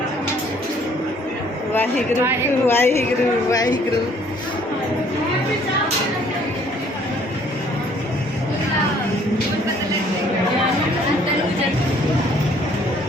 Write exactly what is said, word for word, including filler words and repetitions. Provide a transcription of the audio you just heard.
Waheguru Waheguru Waheguru.